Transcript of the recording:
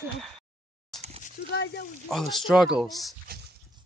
So guys, yeah, we All the struggles.